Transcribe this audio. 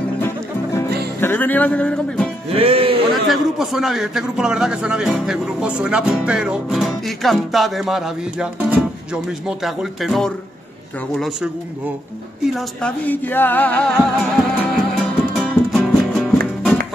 ¿Queréis venir el año que viene conmigo? Sí. Bueno, este grupo suena bien, este grupo la verdad que suena bien. Este grupo suena puntero y canta de maravilla. Yo mismo te hago el tenor, te hago la segunda y la octavilla.